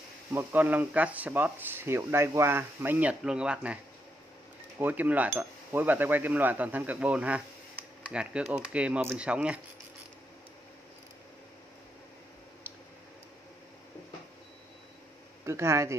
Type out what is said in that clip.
Một con lông cắt Sport hiệu Daiwa, máy Nhật luôn các bác này. Cối kim loại, cối và tay quay kim loại, toàn thân carbon ha. Gạt cước ok, màu bên sóng nha. Cước hai thì.